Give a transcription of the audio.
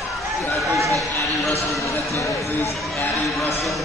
Can I please have Addie Russell to the head table, please? Addie Russell.